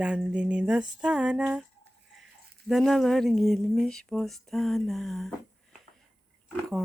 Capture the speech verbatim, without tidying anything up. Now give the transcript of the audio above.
Dandini dastana, danalar gelmiş bostana.